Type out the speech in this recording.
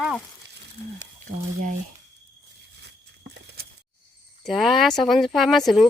กอใหญ่ จ้า สาวฝนจะพามาสรุป